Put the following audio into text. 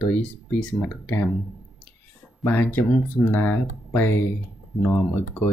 ទុយពីសម្មតិកម្ម។ បាទ អញ្ចឹងសំណើ P នាំឲ្យគុ